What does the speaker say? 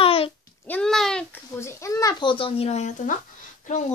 옛날 그 뭐지? 옛날 버전이라 해야 되나? 그런.